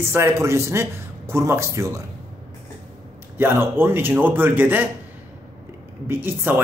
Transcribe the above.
İsrail projesini kurmak istiyorlar. Yani onun için o bölgede bir iç savaş.